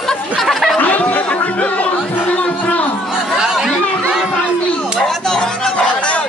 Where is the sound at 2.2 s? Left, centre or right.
Left.